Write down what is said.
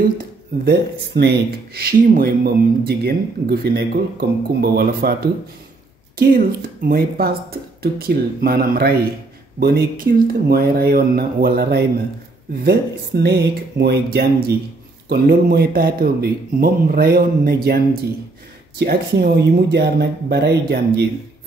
The snake. She mooy moom jigéen gu fi nekkul, comme Kumba wala Faatu. Killed mooy past to kill, maanaam rey. Boo ne killed mooy reyoon na wala rey na. The snake mooy jaan ji. Kon loolu mooy title bi, moom reyoon na jaan ji. Ci action yi mu jaar nag ba rey jaan ji.